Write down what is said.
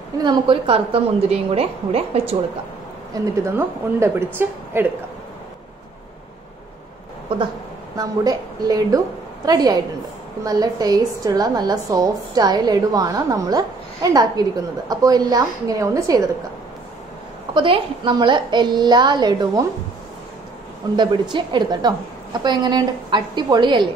ഇനി നമുക്കൊരു കറുത്ത മുന്തിരിയും കൂടെ ഇവിടെ വെച്ച് കൊടുക്കാം. എന്നിട്ടിതൊന്ന് ഉണ്ട പിടിച്ച് എടുക്കാം. അപ്പോൾ ദാ നമ്മുടെ ലഡു റെഡി ആയിട്ടുണ്ട്. നല്ല ടേസ്റ്റുള്ള നല്ല സോഫ്റ്റായ ലഡുവാണ് നമ്മൾ ഉണ്ടാക്കിയിരിക്കുന്നത്. അപ്പോൾ എല്ലാം ഇങ്ങനെ ഒന്ന് ചെയ്തെടുക്കാം. അപ്പോൾ ദേ നമ്മൾ എല്ലാ ലഡുവും ഉണ്ട പിടിച്ച് എടുത്തട്ടോ. അപ്പോൾ എങ്ങനെയുണ്ട്? അടിപൊളിയല്ലേ?